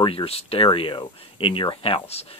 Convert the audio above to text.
Your stereo in your house.